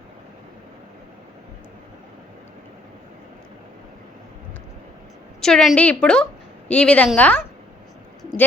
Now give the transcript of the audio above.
చూడండి, ఇప్పుడు ఈ విధంగా.